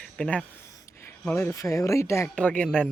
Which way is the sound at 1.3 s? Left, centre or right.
Left.